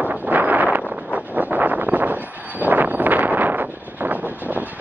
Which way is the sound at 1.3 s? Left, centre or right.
Right.